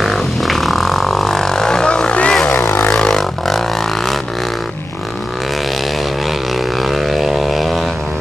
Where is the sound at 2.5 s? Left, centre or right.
Left.